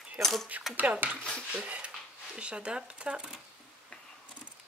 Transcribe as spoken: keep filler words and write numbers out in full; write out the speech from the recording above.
Je vais recouper un tout petit peu. J'adapte.